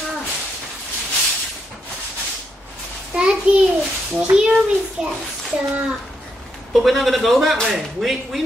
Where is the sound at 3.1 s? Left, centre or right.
Right.